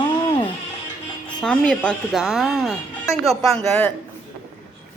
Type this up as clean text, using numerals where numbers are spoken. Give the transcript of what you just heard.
சாமியை பார்க்குதா? இங்கே வைப்பாங்க.